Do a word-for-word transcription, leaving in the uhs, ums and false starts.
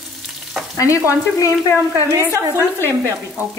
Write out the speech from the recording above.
And ये कौन सी flame पे हम कर रहे हैं? ये सब फुल फ्लेम पे अभी। ओके।